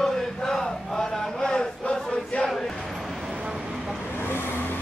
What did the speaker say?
Para nuestro social.